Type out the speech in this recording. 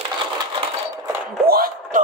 What the?